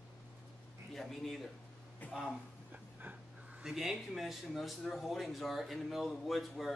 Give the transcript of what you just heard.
Yeah, me neither. The Game Commission, most of their holdings are in the middle of the woods where